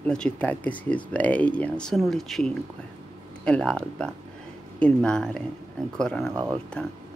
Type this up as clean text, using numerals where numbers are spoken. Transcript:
La città che si sveglia, sono le 5, è l'alba, il mare, ancora una volta.